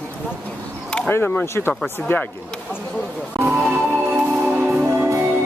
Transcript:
Einam ant šito pasidegint.